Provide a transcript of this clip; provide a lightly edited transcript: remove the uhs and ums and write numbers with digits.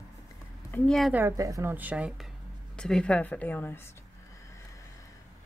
And yeah, they're a bit of an odd shape, to be perfectly honest.